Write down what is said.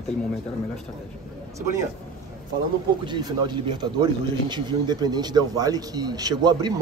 Naquele momento era a melhor estratégia. Cebolinha, falando um pouco de final de Libertadores, hoje a gente viu o Independiente Del Valle que chegou a abrir